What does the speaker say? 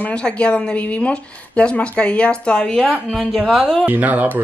Al menos aquí a donde vivimos, las mascarillas todavía no han llegado. Y nada, pues.